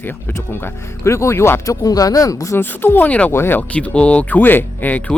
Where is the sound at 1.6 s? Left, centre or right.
Left.